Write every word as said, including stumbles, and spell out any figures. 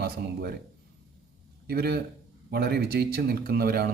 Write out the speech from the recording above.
മാസം മുമ്പ് വരെ. ഇവർ വളരെ വിജയിച്ച് നിൽക്കുന്നവരാണ്.